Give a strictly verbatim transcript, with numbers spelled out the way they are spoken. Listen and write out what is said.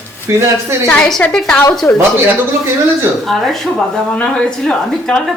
পিনাটসের চায়ের সাথে টাও চলছে। বাপি, এতগুলো খেয়ে ফেলেছো? আড়াইশো বাদাম আনা হয়েছিল, আমি কাল।